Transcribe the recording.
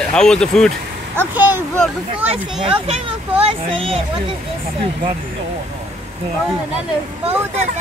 How was the food? Okay, but before I say it, what does this say? I feel bad here. No, I feel bad.